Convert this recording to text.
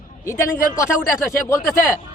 ইদানিং যখন কথা উঠে আসলো, সে বলতেছে।